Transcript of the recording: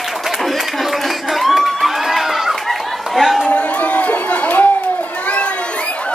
Yeah, we got a Oh, nice.